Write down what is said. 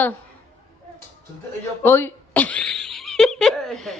Oy.